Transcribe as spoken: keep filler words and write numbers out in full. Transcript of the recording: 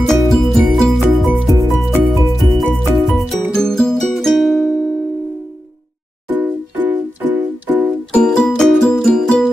(no speech)